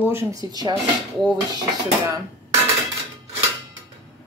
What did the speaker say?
Ложим сейчас овощи сюда.